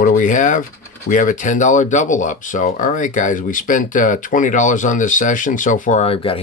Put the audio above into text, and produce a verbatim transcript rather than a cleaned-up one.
What do we have? We have a ten dollar double up. So, all right, guys, we spent uh, twenty dollars on this session. So far, I've got